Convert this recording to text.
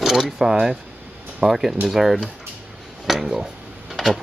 45, lock it in desired angle.